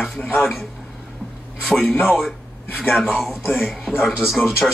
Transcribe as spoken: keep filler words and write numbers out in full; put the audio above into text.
And hugging. Before you know it, you've forgotten the whole thing. Y'all can just go to church.